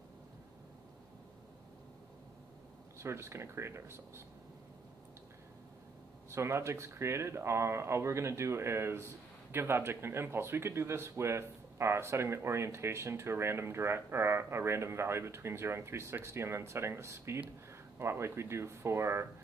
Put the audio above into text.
So we're just going to create it ourselves. So when the object's created, all we're going to do is give the object an impulse. We could do this with setting the orientation to a random direct or a random value between 0 and 360, and then setting the speed, a lot like we do for